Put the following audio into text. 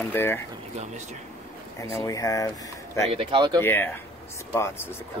There. There you go, mister. And then we have that. You get the calico? Yeah. Spots is the cool.